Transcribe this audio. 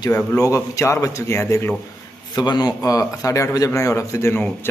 जो है व्लॉग अब 4 बज चुके हैं, देख लो। सुबह 8:30 बजे बनाए और अब से 9।